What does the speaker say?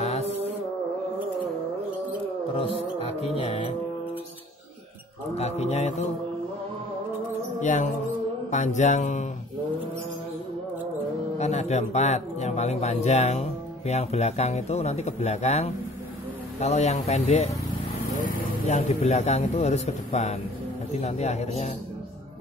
Terus kakinya itu yang panjang kan ada 4, yang paling panjang, yang belakang itu nanti ke belakang. Kalau yang pendek yang di belakang itu harus ke depan. Jadi nanti akhirnya.